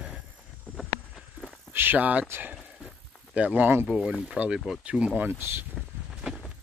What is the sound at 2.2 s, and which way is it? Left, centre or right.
Speech, right.